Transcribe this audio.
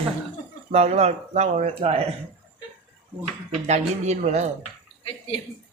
ลองเอาหน่อย เป็นดังหินหินหมดแล้ว ไอเตรียม